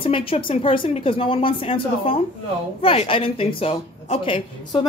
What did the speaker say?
To make trips in person because no one wants to answer the phone? No. Right, I didn't think so. Okay, so then.